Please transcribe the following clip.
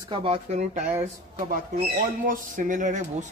का बात करूँ, टायर्स का बात करूँ, ऑलमोस्ट सिमिलर है वो।